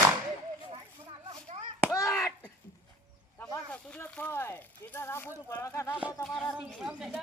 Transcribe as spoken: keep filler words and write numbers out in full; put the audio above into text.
તમારે સસુરિયો જ થાય. એટલા ના ફૂટું ભડાકા ના થાય તમારાથી.